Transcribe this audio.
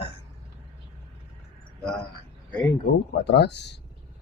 Yan. Okay, go. Atras.